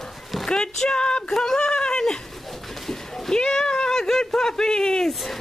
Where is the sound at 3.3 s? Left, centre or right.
Left.